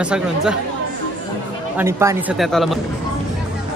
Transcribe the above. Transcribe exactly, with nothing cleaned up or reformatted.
सक्नुहुन्छ। अनि पानी छ त्यहाँ तल।